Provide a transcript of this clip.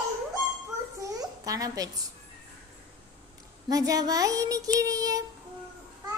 காணா போயிடுச்சு. மஜாவா இனிக்கிறியே.